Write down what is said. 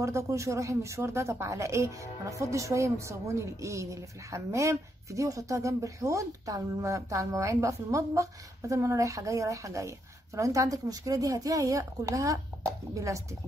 ده كل شوية أروح المشوار ده، طب على إيه؟ أنا افضي شوية من صابون الايد اللي في الحمام في دي واحطها جنب الحوض بتاع المواعين بقى في المطبخ، بدل ما أنا رايحة جاية رايحة جاية. فلو انت عندك المشكلة دي هاتيها، هي كلها بلاستيك.